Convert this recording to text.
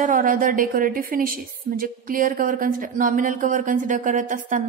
Or other decorative finishes. म्हणजे clear cover consider, nominal cover consider करत असताना.